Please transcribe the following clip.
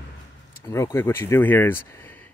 And real quick, what you do here is